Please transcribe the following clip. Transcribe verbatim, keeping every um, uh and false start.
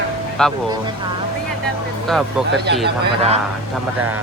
ครับผม ก็ปกติธรรมดา ธรรมดา